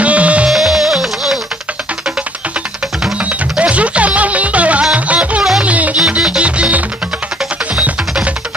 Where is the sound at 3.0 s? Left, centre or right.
Right.